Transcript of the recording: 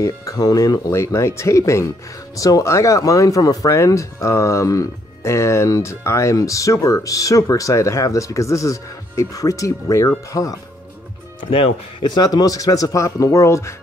Conan late night taping. So I got mine from a friend, and I'm super, super excited to have this because this is a pretty rare pop. Now, it's not the most expensive pop in the world.